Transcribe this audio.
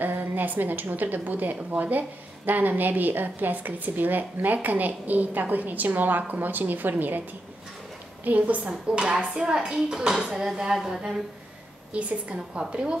Ne sme, znači, unutra da bude vode, da nam ne bi pljeskavice bile mekane i tako ih nećemo lako moći ni formirati. Ringlu sam ugasila i tu ću sada da dodam iseckanu koprivu.